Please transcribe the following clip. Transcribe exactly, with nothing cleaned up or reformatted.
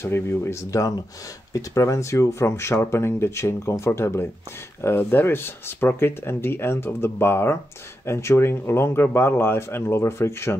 Review is done. It prevents you from sharpening the chain comfortably. Uh, there is sprocket at the end of the bar, ensuring longer bar life and lower friction.